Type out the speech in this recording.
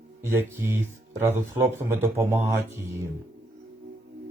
Які разом з хлопцями допомагають їм.